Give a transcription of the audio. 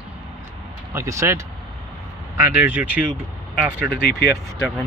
Like I said, and there's your tube after the DPF that runs.